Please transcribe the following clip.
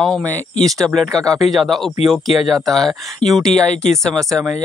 में इस टैबलेट का काफ़ी ज़्यादा उपयोग किया जाता है। यूटीआई की समस्या में।